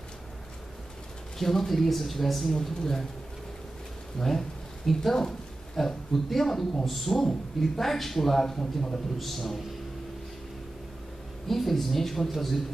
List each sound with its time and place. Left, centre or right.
1.4 s a man's voice: centre
4.2 s a man's voice: centre
11.4 s speech: centre